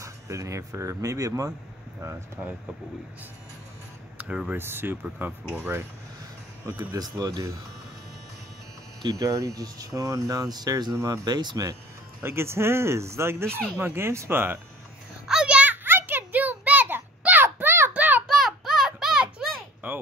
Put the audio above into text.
Been here for maybe a month. It's probably a couple weeks. Everybody's super comfortable, right? Look at this little dude. Dude, already just chilling downstairs in my basement. Like it's his. Like this is my game spot. Oh yeah, I can do better. Ba, ba, ba, ba, ba, ba, three. Oh.